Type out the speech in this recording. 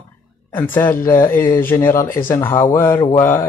أمثال جنرال إيزنهاور.